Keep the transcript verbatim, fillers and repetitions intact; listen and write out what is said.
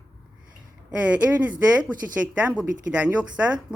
Ee, evinizde bu çiçekten, bu bitkiden yoksa